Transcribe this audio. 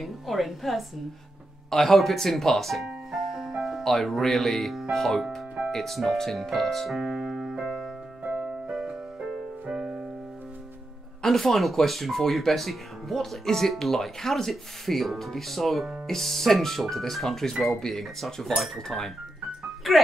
Or in person. I hope it's in passing. I really hope it's not in person. And a final question for you, Bessie. What is it like? How does it feel to be so essential to this country's well-being at such a vital time? Great.